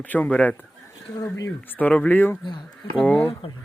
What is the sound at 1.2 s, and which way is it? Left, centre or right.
Speech, left.